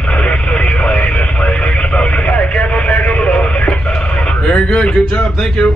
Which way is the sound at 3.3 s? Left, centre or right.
Left.